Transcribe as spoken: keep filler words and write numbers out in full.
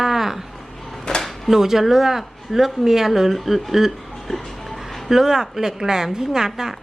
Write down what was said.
หนูจะเลือกเลือกเมียหรือ เลือกเหล็กแหลมที่งัดอะ